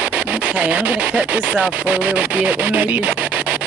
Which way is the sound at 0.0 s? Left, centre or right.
Right.